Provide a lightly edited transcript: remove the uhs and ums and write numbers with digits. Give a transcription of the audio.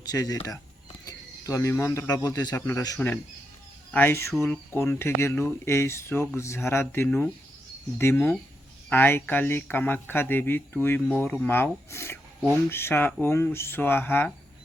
হচ্ছে যেটা। তো আমি মন্ত্রটা বলতেছি, আপনারা শুনেন। আইশুল কণ্ঠে গেলু, এই চোখ ঝাড়া দিনু দিমু, আই কালী কামাখ্যা দেবী তুই মোর মাও, ওং সোয়াহা।